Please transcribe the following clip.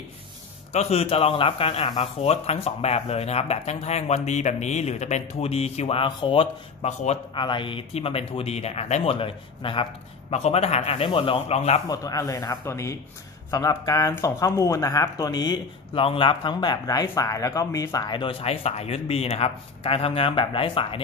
ก็คือจะรองรับการอ่านบาร์โค้ดทั้ง 2 แบบเลยนะครับ แบบแท่งๆ 1D แบบนี้ หรือจะเป็น 2D QR code บาร์โค้ดอะไรที่มันเป็น 2D เนี่ยอ่านได้หมดเลยนะครับบาร์โค้ดมาตรฐานอ่านได้หมดรองรับหมดทุกอันเลยนะครับ ตัวนี้สำหรับการส่งข้อมูลนะครับ ตัวนี้รองรับทั้งแบบไร้สายแล้วก็มีสายโดยใช้สาย USB นะครับ การทำงานแบบไร้สาย